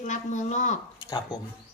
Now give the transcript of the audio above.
ลับเมืองนอก ครับผม